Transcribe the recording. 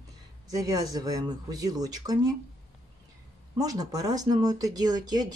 Завязываем их узелочками. Можно по-разному это делать. Я